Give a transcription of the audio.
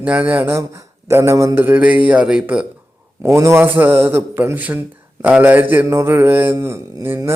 പിന്നാലെയാണ് ധനമന്ത്രിയുടെ ഈ അറിയിപ്പ്. 3 മാസ പെൻഷൻ 4800 രൂപയിൽ നിന്ന്.